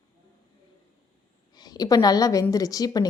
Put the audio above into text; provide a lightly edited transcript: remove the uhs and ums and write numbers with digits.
இப்போ நல்லா வெந்துருச்சு. இப்போ.